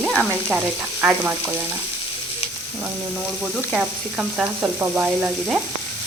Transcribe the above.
ಆಮೇಲೆ carrot add ಮಾಡ್ಕೊಳ್ಳೋಣ. ಇವಾಗ ನೀವು ನೋಡ್ಬೋದು, ಕ್ಯಾಪ್ಸಿಕಮ್ ಸಹ ಸ್ವಲ್ಪ ಬಾಯ್ಲ್ ಆಗಿದೆ.